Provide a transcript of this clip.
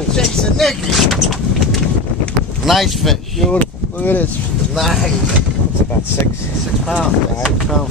Jason Nicky. Nice fish. Beautiful. Look at this. Nice. It's about 6. 6 pounds. 6 pounds.